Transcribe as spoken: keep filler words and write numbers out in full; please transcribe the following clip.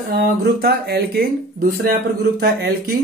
Group था alkene, दूसरा यहाँ पर ग्रुप था एल्कीन।